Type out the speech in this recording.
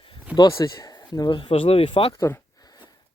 Досить важливий фактор.